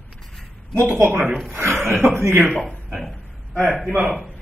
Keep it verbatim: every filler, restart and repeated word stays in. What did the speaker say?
もっと怖くなるよ。はい。逃げると。はい。はい、今の。